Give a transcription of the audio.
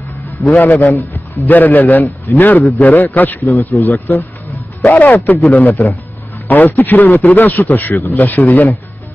Bunlardan, derelerden. Nerede dere? Kaç kilometre uzakta? Var 6 kilometre. 6 kilometreden su taşıyordunuz. Taşıyordu yine.